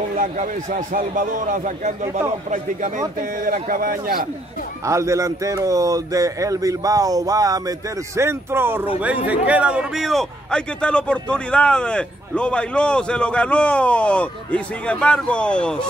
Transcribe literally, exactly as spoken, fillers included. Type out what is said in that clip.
Con la cabeza Salvadora sacando el balón prácticamente de la cabaña. Al delantero de el Bilbao va a meter centro. Rubén se queda dormido. Hay que estar la oportunidad. Lo bailó, se lo ganó. Y sin embargo,